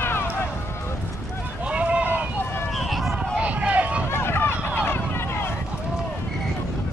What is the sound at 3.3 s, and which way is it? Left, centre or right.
Run, right.